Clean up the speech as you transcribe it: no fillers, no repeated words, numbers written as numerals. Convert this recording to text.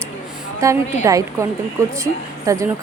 তা আমি একটু ডায়েট কন্ট্রোল করছি, তার জন্য।